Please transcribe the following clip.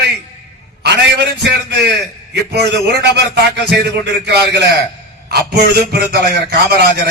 அனைவரும் சேர்ந்து இப்பொழுது ஒரு நபர் தாக்கல் செய்து கொண்டிருக்கிறார்களே, அப்பொழுதும் பெருந்தலைவர் காமராஜர்.